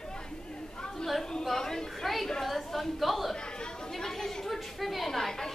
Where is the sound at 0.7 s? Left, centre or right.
Left.